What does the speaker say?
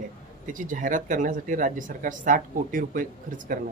त्याची जाहिरात करण्यासाठी राज्य सरकार 60 कोटी रुपये खर्च करणार.